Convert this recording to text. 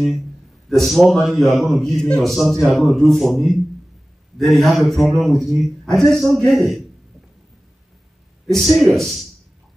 The small money you are going to give me or something you are going to do for me, then you have a problem with me. I just don't get it. It's serious.